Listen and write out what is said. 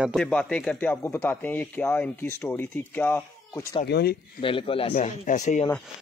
तो बातें करते आपको बताते हैं ये क्या इनकी स्टोरी थी, क्या कुछ था। क्यों जी? बिल्कुल ऐसे। ऐसे ही है ना।